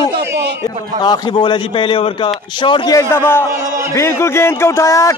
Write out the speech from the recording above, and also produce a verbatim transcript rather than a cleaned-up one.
आखिरी बॉल है जी पहले ओवर का। शॉट किया इस दफा, बिल्कुल गेंद को उठाया।